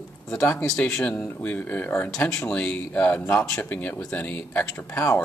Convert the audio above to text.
The docking station, we are intentionally not shipping it with any extra power.